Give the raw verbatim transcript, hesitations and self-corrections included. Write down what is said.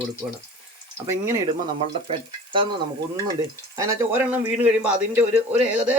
കൊടുക്കുകയാണ്. അപ്പോൾ ഇങ്ങനെ ഇടുമ്പോൾ നമ്മളുടെ പെട്ടെന്ന് നമുക്കൊന്നും ദേ അതിനകത്ത് ഒരെണ്ണം വീണ് കഴിയുമ്പോൾ അതിന്റെ ഒരു ഒരു ഏകദേശം.